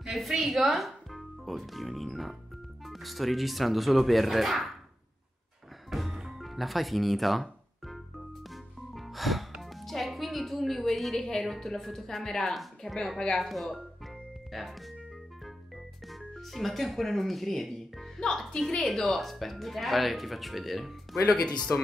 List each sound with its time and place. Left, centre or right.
0.0 s speech: centre
5.9 s music: centre
11.1 s a woman's voice: centre
13.5 s music: centre
16.1 s a woman's voice: centre
21.5 s speech: centre